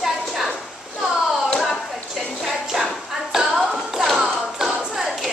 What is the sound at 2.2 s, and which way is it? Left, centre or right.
Clapping, centre.